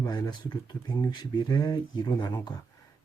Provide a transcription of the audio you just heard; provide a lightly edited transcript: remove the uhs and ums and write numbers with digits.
마이너스 루트 161에 2로 나눈 값.